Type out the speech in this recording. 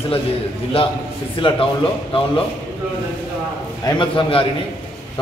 జిల్లా సిరిసిల్ల టౌన్లో అహ్మద్ ఖాన్ గారిని.